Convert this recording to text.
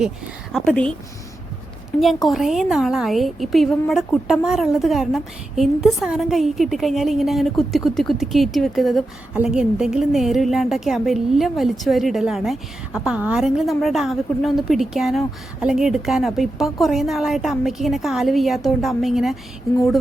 അപ്പോൾ ദേ ഞാൻ കുറേ നാളായി ഇപ്പോൾ ഇവമ്മടെ കുട്ടന്മാരുള്ളത് കാരണം എന്ത് സാധനം കയ്യിൽ കിട്ടിക്കഴിഞ്ഞാൽ ഇങ്ങനെ അങ്ങനെ കുത്തി കുത്തി കുത്തി കയറ്റി വെക്കുന്നതും അല്ലെങ്കിൽ എന്തെങ്കിലും നേരമില്ലാണ്ടൊക്കെ ആകുമ്പോൾ എല്ലാം വലിച്ചു വാരി ഇടലാണ്. അപ്പോൾ ആരെങ്കിലും നമ്മുടെ ഡാവിക്കുട്ടിനെ ഒന്ന് പിടിക്കാനോ അല്ലെങ്കിൽ എടുക്കാനോ. അപ്പോൾ ഇപ്പം കുറേ നാളായിട്ട് അമ്മയ്ക്ക് ഇങ്ങനെ കാല് വയ്യാത്തതുകൊണ്ട് അമ്മ ഇങ്ങനെ ഇങ്ങോട്ട്.